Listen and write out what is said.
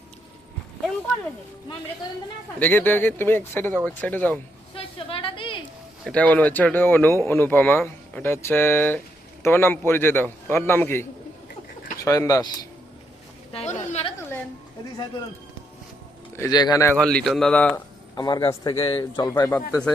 দেখি দেখি, তুমি এক সাইডে যাও, এক সাইডে যাও। এটা অনু হচ্ছে, এটা অনু, অনুপমা। এটা হচ্ছে, তোমার নাম পরিচয় দাও, তোমার নাম কি? শয়ন দাস। এই যে এখানে এখন লিটন দাদা আমার কাছ থেকে জলপাই পাততেছে।